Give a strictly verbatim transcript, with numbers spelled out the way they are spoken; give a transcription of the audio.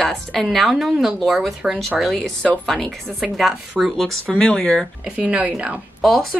And now knowing the lore with her and Charlie is so funny because it's like that fruit looks familiar. If you know, you know. Also